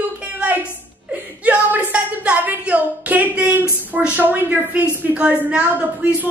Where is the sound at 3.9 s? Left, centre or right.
Right.